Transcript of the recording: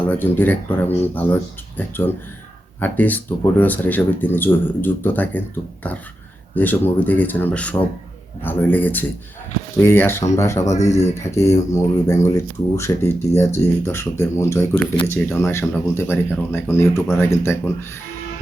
একজন ডিরেক্টর এবং ভালো একজন আর্টিস্ট, তো প্রডিউসার হিসেবে তিনি যুক্ত থাকেন। তো তার যেসব মুভি দেখেছেন আমরা সব ভালোই লেগেছে। তো এই আমরা আশাবাদী যে খাকি মুভি বেঙ্গলি 2 সেটি টিজার যে দর্শকদের মন জয় করে ফেলেছে, এটা নয় আমরা বলতে পারি। কারণ এখন ইউটিউবাররা কিন্তু এখন